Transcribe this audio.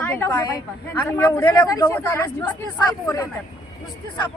धोका आहे आणि एवढे गवत आले, नुसते साप वर येतात, नुसते साप.